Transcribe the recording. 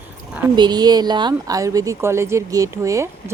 বেরিয়ে এলাম আয়ুর্বেদিক কলেজের গেট হয়ে।